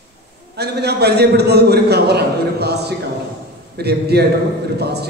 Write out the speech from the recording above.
അതിനിപ്പോൾ ഞാൻ പരിചയപ്പെടുത്തുന്നത് ഒരു കവറാണ്, ഒരു പ്ലാസ്റ്റിക് കവറാണ്, ഒരു എംപ്റ്റി ആയിട്ടുള്ള ഒരു പ്ലാസ്റ്റിക്.